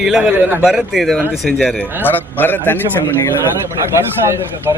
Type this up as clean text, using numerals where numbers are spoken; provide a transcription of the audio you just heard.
இளவல் வந்து பரத் இதை வந்து செஞ்சாரு. பரத் தனிச்சம்மன் இளவல்.